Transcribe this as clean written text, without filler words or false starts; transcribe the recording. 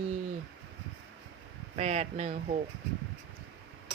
816